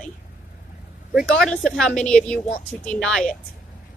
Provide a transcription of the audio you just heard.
Regardless of how many of you want to deny it.